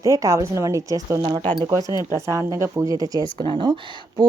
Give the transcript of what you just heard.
కావాల్సినవన్నీ ఇచ్చేస్తుంది అనమాట. అందుకోసం నేను ప్రశాంతంగా పూజ అయితే చేసుకున్నాను.